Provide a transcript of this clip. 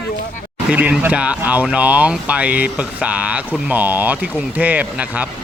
พี่บินจะเอาน้องไปปรึกษาคุณหมอที่กรุงเทพนะครับ